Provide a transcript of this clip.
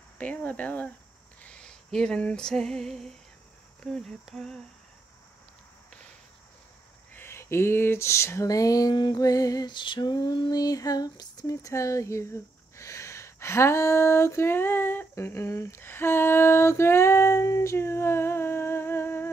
Bella, Bella. Even say, Each language only helps me tell you how grand you are.